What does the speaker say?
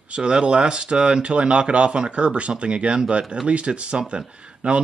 So that'll last until I knock it off on a curb or something again, but at least it's something. Now,